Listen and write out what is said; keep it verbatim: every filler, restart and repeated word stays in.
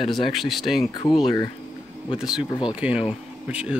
That is actually staying cooler with the supervolcano, which is